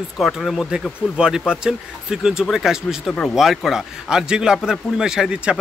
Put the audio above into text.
কটনের মধ্যে একটা ফুল বডি পাচ্ছেন, সিকোয়েন্স উপরে কাশ্মীর সুতোর উপর ওয়ার্ক করা। আর যেগুলো আপনাদের পূর্ণিমার শাড়ি দিচ্ছে।